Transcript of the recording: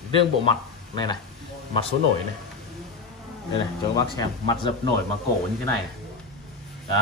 Riêng bộ mặt này này, mặt số nổi này, đây này cho các bác xem, mặt dập nổi mà cổ như thế này.